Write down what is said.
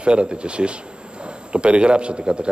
Αναφέρατε κι εσείς, το περιγράψατε κατά